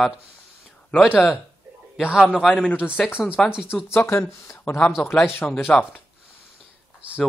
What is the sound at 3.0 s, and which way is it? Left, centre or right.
Speech, centre.